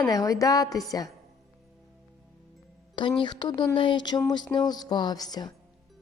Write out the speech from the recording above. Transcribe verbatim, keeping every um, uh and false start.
Гойдатися. Та ніхто до неї чомусь не озвався.